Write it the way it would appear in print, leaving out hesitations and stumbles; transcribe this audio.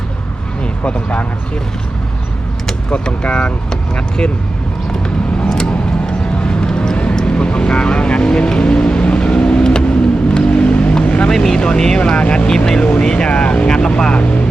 นี่กดตรงกลางงัดขึ้น กดตรงกลางงัดขึ้น กดตรงกลางแล้วงัดขึ้น ถ้าไม่มีตัวนี้เวลางัดกิ๊บในรูนี้จะงัดลำบาก